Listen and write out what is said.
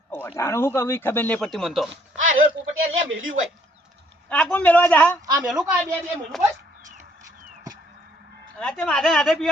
વઢાણું શું કરવું ઈ ખબર નહીં પડતી મને તો. આ રે પોપટિયા, લે મેલી હોય. આ કોણ મેળવા જા? આ મેલું કા બે બે મેલું બસ. રાતે માથે હાથે પીવા.